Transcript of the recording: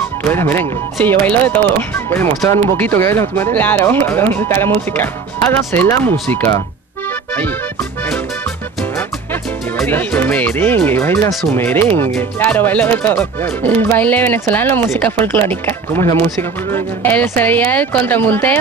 ¿Tú bailas merengue? Sí, yo bailo de todo. ¿Puedes mostrarme un poquito que bailas tu merengue? Claro, ¿dónde está la música? Hágase la música. Ahí. Y baila su merengue, y baila su merengue. Claro, bailo de todo. Claro. El baile venezolano, música folclórica. ¿Cómo es la música folclórica? Sería el contrapunteo.